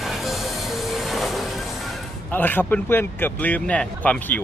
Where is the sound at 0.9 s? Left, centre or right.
Centre.